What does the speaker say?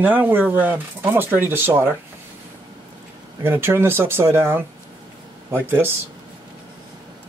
Now we're almost ready to solder. I'm going to turn this upside down like this.